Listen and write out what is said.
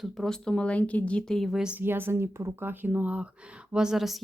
Тут просто маленькі діти, і ви зв'язані по руках і ногах. У вас зараз